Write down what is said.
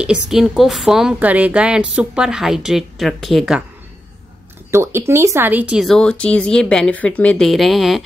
Skin को firm करेगा and super hydrate रखेगा। तो इतनी सारी चीज़ ये बेनिफिट में दे रहे हैं।